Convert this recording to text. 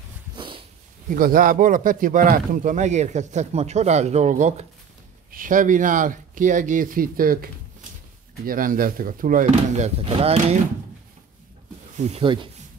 Igazából a Peti barátomtól megérkeztek ma csodás dolgok. Sevinál, kiegészítők, ugye rendeltek a tulajok, rendeltek a lányaim, úgyhogy.